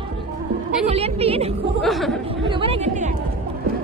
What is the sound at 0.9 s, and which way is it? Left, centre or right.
Speech, centre.